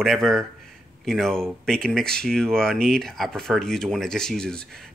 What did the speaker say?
Whatever, you know, baking mix you need. I prefer to use the one that just uses